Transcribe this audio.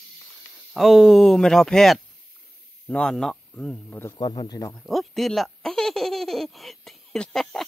ເອົ້າ ແມ່ເຖົ້າແພດ ນອນເນາະ. ບໍ່ຕ້ອງກວນເພິ່ນພີ່ນ້ອງ. ໂອ້ຍ ຕື່ນແລ້ວ ຕື່ນແລ້ວ.